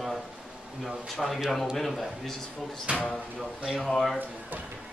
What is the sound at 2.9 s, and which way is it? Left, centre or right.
Speech, right.